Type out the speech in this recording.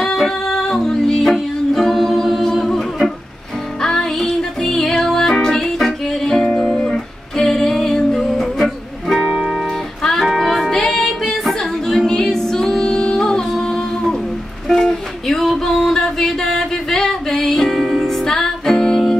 Tão lindo, ainda tem eu aqui te querendo, querendo. Acordei pensando nisso. E o bom da vida é viver bem, estar bem.